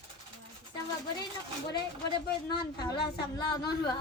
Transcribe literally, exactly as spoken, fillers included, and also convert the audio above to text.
แต่ว่าบ่ได้นอนบ่ได้บ่ได้ไปนอนแถวเราซ้ำเรานอนว่า